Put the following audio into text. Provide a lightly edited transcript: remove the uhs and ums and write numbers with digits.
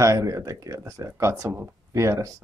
Häiriötekijöitä siellä katsomon vieressä.